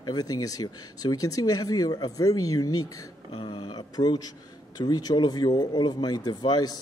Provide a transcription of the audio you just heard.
Everything is here. So we can see we have here a very unique approach to reach all of my device.